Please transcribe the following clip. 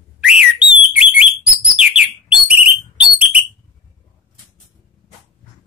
(no speech)